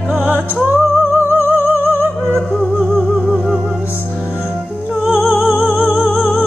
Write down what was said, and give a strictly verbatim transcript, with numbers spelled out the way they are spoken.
Peccatoribus.